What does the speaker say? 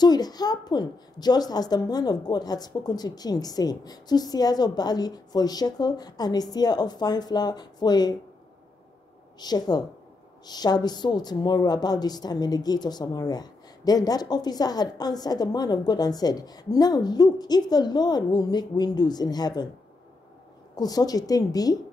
So it happened just as the man of God had spoken to king, saying, 2 seahs of barley for a shekel and a seah of fine flour for a shekel shall be sold tomorrow about this time in the gate of Samaria. Then that officer had answered the man of God and said, now look, if the Lord will make windows in heaven, could such a thing be?